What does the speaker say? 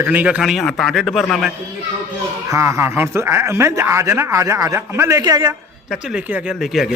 چٹنی کا کھانی آ تاں ڈھڈ بھرنا میں۔ ہاں، ہاں، ہن میں آ جانا، آ جا، آ جا، میں لے کے آ گیا چاچے، لے کے آ گیا، لے کے آ گیا۔